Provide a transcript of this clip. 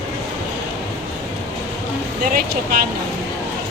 Diretso kanan.